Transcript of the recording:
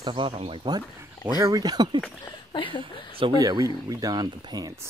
Stuff off. I'm like, what? Where are we going? So we donned the pants.